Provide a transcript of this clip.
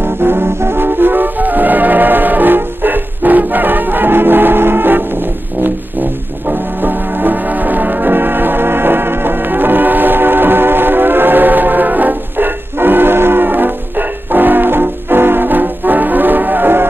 (no speech)